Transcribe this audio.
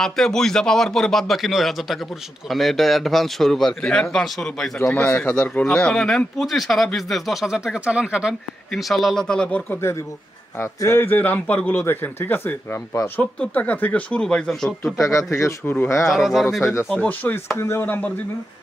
হাতে বুইজা পাওয়ার পরে বাদ বাকি 9,000 টাকা পরিশোধ করবেন। মানে এটা অ্যাডভান্স স্বরূপ আর কি, হ্যাঁ? অ্যাডভান্স স্বরূপ ভাইজান, জমা 1000 করলে আপনারা নেন, পুঁজি সারা বিজনেস, 10,000 টাকা চালান খাটান, ইনশাআল্লাহ আল্লাহ তাআলা বরকত দিয়ে দিব। আচ্ছা। এই যে রামপার গুলো দেখেন, ঠিক আছে? রামপার। 70 টাকা থেকে শুরু ভাইজান, 70 টাকা থেকে শুরু, হ্যাঁ, আরো বড় সাইজ আছে। অবশ্যই স্ক্রিন দেওয়া নাম্বার দিবেন।